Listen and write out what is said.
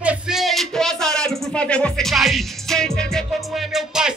Você e tô azarado por fazer você cair. Sem entender como é meu pai.